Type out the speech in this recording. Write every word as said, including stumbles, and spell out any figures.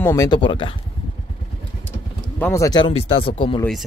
Momento por acá. Vamos a echar un vistazo cómo lo hice.